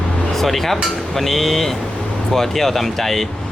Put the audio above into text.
สวัสดีครับ วันนี้ครัวเที่ยวตามใจ